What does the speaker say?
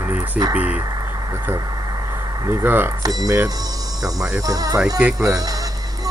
นี่ CB นะครับ นี่ก็ 10 เมตร กลับมา FM ไฟกิ๊กเลย